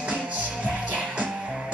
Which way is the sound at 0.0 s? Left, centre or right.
Right.